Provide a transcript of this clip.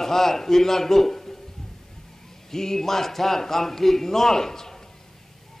Will not do. He must have complete knowledge.